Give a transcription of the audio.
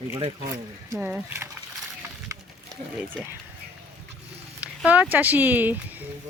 হ্যাঁ, এই যে ও চাষি।